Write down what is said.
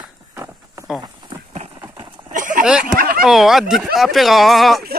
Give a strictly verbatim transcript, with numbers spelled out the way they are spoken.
Oh. Eh, oh, a dik a pe ga.